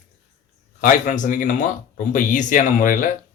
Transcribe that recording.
hi friends, இன்றைக்கி நம்ம ரொம்ப ஈஸியான முறையில்